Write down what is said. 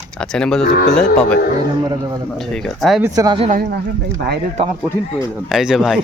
আচ্ছা, নাম্বার যোগাযোগ করলে পাবে। এই নম্বরে যোগাযোগ করবে। ঠিক আছে। এই মিস্টার, আসেন আসেন আসেন, এই বাইরে তো আমার কঠিন প্রয়োজন। এই যে ভাই।